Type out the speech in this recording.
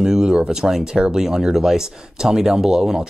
Smooth or if it's running terribly on your device, tell me down below and I'll